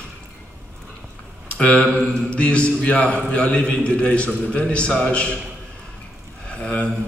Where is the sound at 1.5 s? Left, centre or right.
Left.